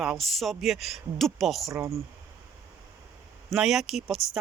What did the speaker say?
Sobie dupochron. Na jakiej podstawie?